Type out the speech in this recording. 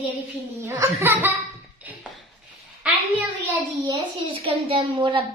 ديالي فينيا. عندي الرياضيات اللي كندير مربع.